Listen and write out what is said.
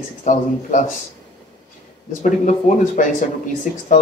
6000 Plus. This particular phone is priced at rupees 6,000.